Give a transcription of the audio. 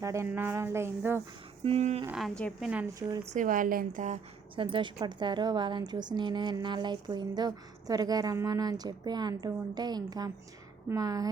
ఎన్నాళ్ళయిందో అని చెప్పి నన్ను చూసి వాళ్ళు ఎంత సంతోషపడతారో, వాళ్ళని చూసి నేను ఎన్నాళ్ళు అయిపోయిందో, త్వరగా రమ్మను అని చెప్పి అంటూ ఉంటే ఇంకా మా.